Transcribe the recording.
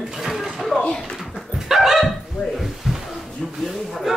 Wait, you really have a